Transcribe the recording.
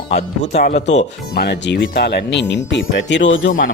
అద్భుతాలతో మన జీవితాలన్నీ నింపి ప్రతిరోజు మన